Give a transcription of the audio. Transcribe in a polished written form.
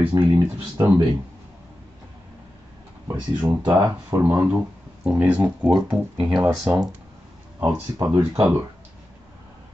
Milímetros também. Vai se juntar formando o mesmo corpo em relação ao dissipador de calor.